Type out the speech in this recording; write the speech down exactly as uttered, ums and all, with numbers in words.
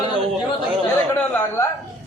ಬೇರೆ ಕಡೆ ಎಲ್ಲ ಆಗಲ್ಲ.